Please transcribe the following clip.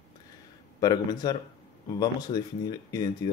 Para comenzar, vamos a definir identidades.